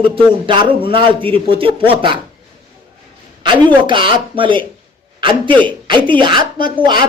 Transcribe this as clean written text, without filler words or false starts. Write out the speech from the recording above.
పుడుతూ ఉంటారు, రుణాలు తీరిపోతే పోతారు. అవి ఒక ఆత్మలే అంతే. అయితే ఈ ఆత్మకు.